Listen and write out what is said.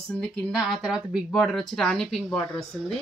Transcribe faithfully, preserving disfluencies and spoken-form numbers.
వస్తుంది కింద. ఆ తర్వాత బిగ్ బార్డర్ వచ్చి రాణి పింక్ బార్డర్ వస్తుంది.